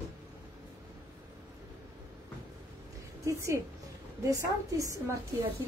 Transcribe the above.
Tizi, De Santis Martina, ti